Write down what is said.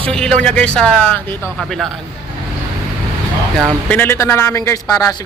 Yung ilaw niya guys sa dito kabilaan. Yan, pinalitan na namin guys para